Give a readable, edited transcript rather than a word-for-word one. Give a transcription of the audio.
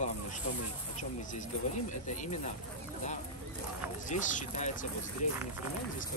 Главное, о чем мы здесь говорим, это именно, да, здесь считается вот с древних времен, здесь.